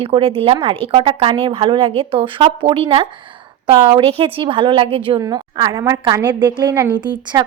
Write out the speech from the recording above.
করে দিলাম। আর এ কটা কানের ভালো লাগে, তো সব পরি না, তাও রেখেছি ভালো লাগে জন্য। আর আমার কানের দেখলেই না নিতে ইচ্ছা।